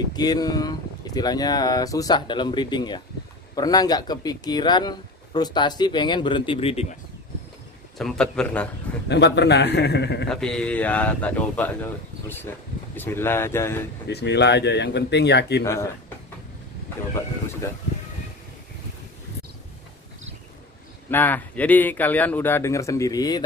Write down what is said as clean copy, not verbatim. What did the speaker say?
Bikin istilahnya susah dalam breeding ya. Pernah nggak kepikiran frustasi pengen berhenti breeding, Mas? Sempat pernah. Sempat pernah. Tapi ya tak coba aja terus ya. Bismillah aja. Bismillah aja, yang penting yakin, Mas. Ya. Coba terus udah. Nah, jadi kalian udah dengar sendiri.